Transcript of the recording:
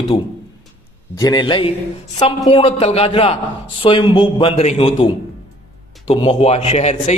હતું, જેને લઈ સંપૂર્ણ તલગાજરડા સ્વયંભૂ બંધ રહ્યું હતું. તો મહુવા શહેર સહિત.